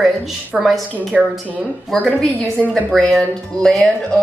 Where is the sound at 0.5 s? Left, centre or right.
Centre.